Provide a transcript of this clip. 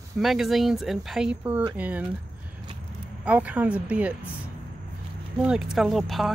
Magazines and paper and all kinds of bits. Look, it's got a little pocket.